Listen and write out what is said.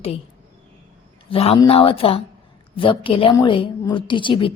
राम नावाचा जप केल्यामुळे मृत्यूची भीती.